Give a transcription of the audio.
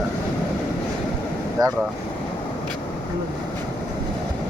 ఏడ్రా?